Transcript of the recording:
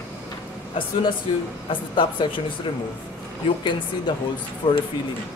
As soon as the top section is removed, you can see the holes for refilling.